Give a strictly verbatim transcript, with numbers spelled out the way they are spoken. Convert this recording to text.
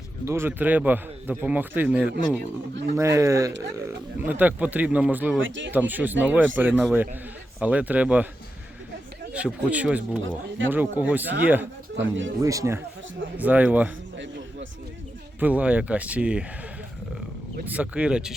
Дуже треба допомогти. Не, ну, не, не так потрібно, можливо, там щось нове, перенове, але треба, щоб хоч щось було. Може, у когось є там лишня, зайва пила якась чи е, сокира, чи.